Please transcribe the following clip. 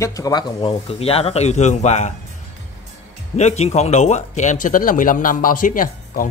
Nhất cho các bác một cực giá rất là yêu thương, và nếu chuyển khoản đủ á, thì em sẽ tính là 15 năm bao ship nha. Còn.